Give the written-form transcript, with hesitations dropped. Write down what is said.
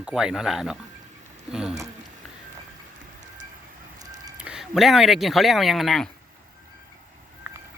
กล้วยเนาะล่ะเนาะ มื้อแลงเอาได้กินข้าวแลงเอาหยังกันนาง